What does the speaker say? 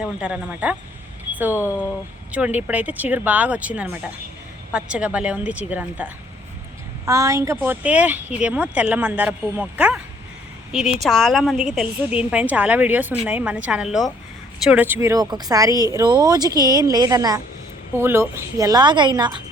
ఉంటారనమాట. సో చూడండి, ఇప్పుడైతే చిగురు బాగా వచ్చిందనమాట, పచ్చగా భలే ఉంది చిగురు అంతా. ఇంకా పోతే ఇదేమో తెల్ల మందార పువ్వు మొక్క. ఇది చాలామందికి తెలుసు, దీనిపైన చాలా వీడియోస్ ఉన్నాయి మన ఛానల్లో, చూడొచ్చు మీరు. ఒక్కొక్కసారి రోజుకి ఏం లేదన్న పువ్వులు ఎలాగైనా.